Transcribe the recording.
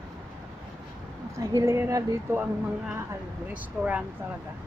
Nakahilera dito ang mga restaurant talaga.